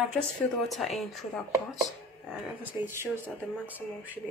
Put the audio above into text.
I've just filled the water in through that part, and obviously it shows that the maximum should be